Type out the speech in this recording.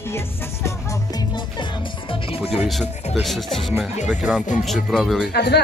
A podívej se, co jsme rekreantům připravili. A dva.